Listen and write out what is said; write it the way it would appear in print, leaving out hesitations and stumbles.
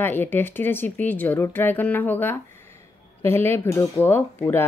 ये tasty recipe ज़रूर try करना होगा। पहले वीडियो को पूरा।